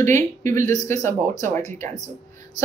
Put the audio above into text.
Today we will discuss about cervical cancer.